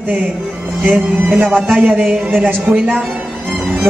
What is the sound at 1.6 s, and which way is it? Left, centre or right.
Speech, right.